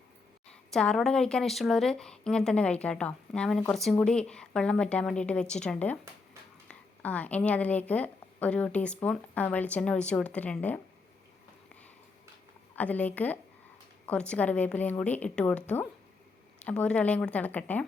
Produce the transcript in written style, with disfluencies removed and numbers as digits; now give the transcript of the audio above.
ചാറോടെ കഴിക്കാൻ ഇഷ്ടമുള്ളവർ ഇങ്ങനെ തന്നെ കഴിക്കാം കേട്ടോ. ഞാൻ പിന്നെ കുറച്ചും കൂടി വെള്ളം വറ്റാൻ വേണ്ടിയിട്ട് വെച്ചിട്ടുണ്ട്. ഇനി അതിലേക്ക് ഒരു ടീസ്പൂൺ വെളിച്ചെണ്ണ ഒഴിച്ച് കൊടുത്തിട്ടുണ്ട്. അതിലേക്ക് കുറച്ച് കറിവേപ്പിലയും കൂടി ഇട്ട് കൊടുത്തു. അപ്പോൾ ഒരു തിളയും കൂടി തിളക്കട്ടെ.